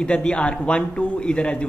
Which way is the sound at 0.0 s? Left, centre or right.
Centre.